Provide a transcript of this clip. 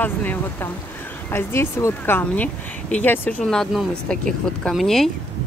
Разные вот там. А здесь вот камни. И я сижу на одном из таких вот камней.